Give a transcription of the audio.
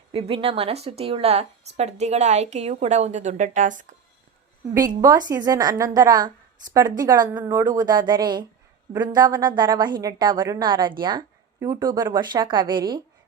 ವಿಭಿನ್ನ ಮನಸ್ಥಿತಿಯುಳ್ಳ ಸ್ಪರ್ಧಿಗಳ ಆಯ್ಕೆಯೂ ಕೂಡ ಒಂದು ದೊಡ್ಡ task. Big boss season 11ರ ಸ್ಪರ್ಧಿಗಳನ್ನು ನೋಡುವುದಾದರೆ ಬೃಂದಾವನ ಧಾರಾವಾಹಿ ನಟ ವರುಣ್ ಆರಾಧ್ಯ, ಯೂಟ್ಯೂಬರ್ ವರ್ಷಾ ಕಾವೇರಿ.